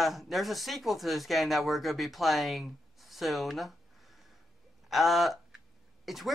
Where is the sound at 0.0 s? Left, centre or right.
Centre.